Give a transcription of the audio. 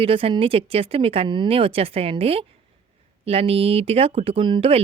Videos అన్నీ check చేస్తే మీకు అన్నీ వచ్చేస్తాయండి. ఇలా నీట్గా కుట్టుకుంటూ.